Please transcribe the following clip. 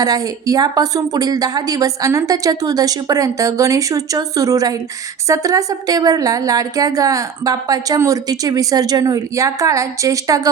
आहे. यापासून पुढील 10 दिवस अनंत चतुर्दशीपर्यंत गणेशोत्सव सुरू राहील. 17 सप्टेंबरला लाडक्या बाप्पाच्या मूर्तीचे विसर्जन होईल. या काळात ज्येष्ठा.